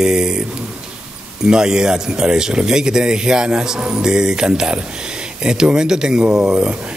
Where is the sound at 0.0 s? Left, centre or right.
Centre.